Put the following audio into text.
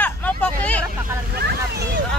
Mau poki?